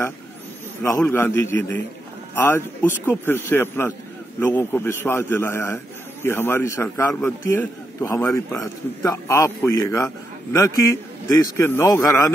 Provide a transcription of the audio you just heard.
राहुल गांधी जी ने आज उसको फिर से अपना लोगों को विश्वास दिलाया है कि हमारी सरकार बनती है तो हमारी प्राथमिकता आप होइएगा, न कि देश के 9 घराने।